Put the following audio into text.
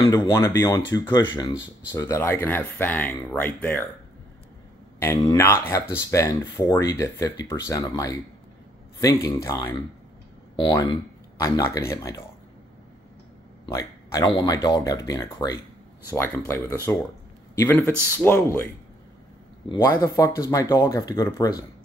To want to be on two cushions so that I can have Fang right there and not have to spend 40 to 50% of my thinking time on I'm not going to hit my dog. Like, I don't want my dog to have to be in a crate so I can play with a sword. Even if it's slowly. Why the fuck does my dog have to go to prison?